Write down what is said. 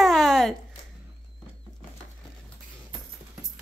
That?